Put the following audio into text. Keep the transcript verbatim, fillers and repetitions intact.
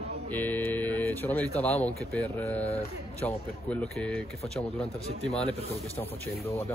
E ce la meritavamo anche per, diciamo, per quello che, che facciamo durante la settimana e per quello che stiamo facendo. Abbiamo